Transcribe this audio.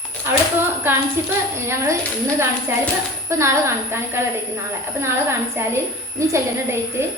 അവിടെ ഇപ്പോൾ കാണിച്ചിപ്പോൾ ഞങ്ങൾ ഇന്ന് കാണിച്ചാൽ ഇപ്പോൾ നാളെ കാണിക്കാനൊക്കെയുള്ള ഡേറ്റ് നാളെ. അപ്പോൾ നാളെ കാണിച്ചാൽ ഇനി ചെല്ലുന്ന ഡേറ്റ്.